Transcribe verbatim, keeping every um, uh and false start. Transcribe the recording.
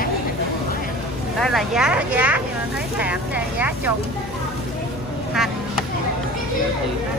Đây là giá giá thì mình thấy thảm đây, giá chung. Hành.